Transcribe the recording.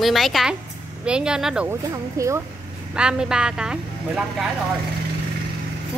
Mười mấy cái, đếm cho nó đủ chứ không thiếu. 33 cái. 15 cái rồi.